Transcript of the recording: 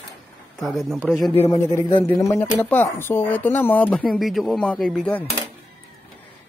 Kagad ng presyo, hindi naman niya tinignan, hindi naman niya kinapa. So, eto na, mahaba na yung video ko, mga kaibigan.